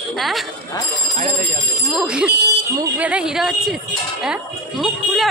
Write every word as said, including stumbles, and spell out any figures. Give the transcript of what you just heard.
হ্যাঁ, মুখ মুখ বেঁধে হিরো হচ্ছিস? হ্যাঁ, মুখ খুলে।